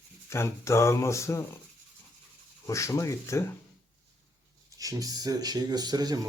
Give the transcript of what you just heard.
Yani dağılması hoşuma gitti. Şimdi size şeyi göstereceğim.